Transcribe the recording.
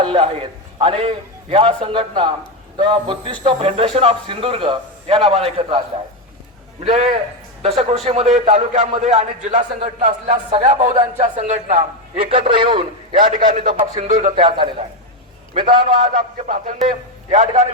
आलेल्या आहेत आणि या संघटना the Buddhist Federation of Sindhudurg या नावाने एकत्र आलेल्या आहेत. म्हणजे दशकृषीमध्ये, तालुक्यामध्ये आणि जिल्हा संघटना असलेल्या सगळ्या बौद्धांच्या संघटना एकत्र येऊन या ठिकाणी the Sindhudurg तयार झालेला आहे. मित्रांनो, आज आमचे प्राथमिक या ठिकाणी.